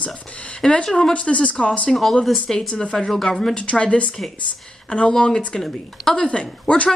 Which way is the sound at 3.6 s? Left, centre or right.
Left.